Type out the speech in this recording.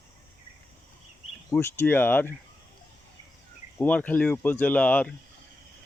কুষ্টিয়ার কুমারখালী উপজেলার।